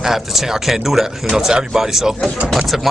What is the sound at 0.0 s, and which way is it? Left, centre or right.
Speech, centre.